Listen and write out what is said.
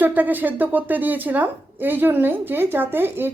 এঁচোড়টাকে সেদ্ধ করতে দিয়েছিলাম এই জন্যেই যে যাতে।